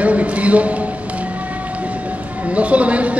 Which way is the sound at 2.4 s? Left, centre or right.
Right.